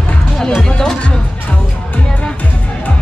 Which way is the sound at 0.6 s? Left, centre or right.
Centre.